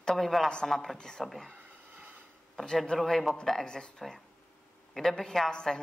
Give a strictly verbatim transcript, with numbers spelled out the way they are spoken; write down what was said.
To bych byla sama proti sobě. Protože druhý Bob neexistuje. Kde bych já sehnala?